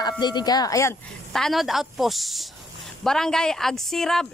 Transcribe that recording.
Updated ka. Ayan, Tanod Outpost. Barangay Agsirab,